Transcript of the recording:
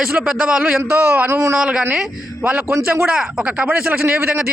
వయసులో పెద్దవాళ్ళు, ఎంతో అనుభవం ఉన్న వాళ్ళు, కానీ వాళ్ళ కొంచెం కూడా ఒక కబడ్డీ సెలక్షన్ ఏ విధంగా.